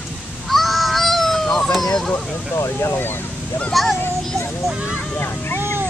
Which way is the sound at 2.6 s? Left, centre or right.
Left.